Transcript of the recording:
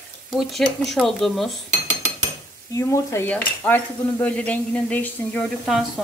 Bu çırpmış olduğumuz yumurtayı artık bunun böyle renginin değiştiğini gördükten sonra.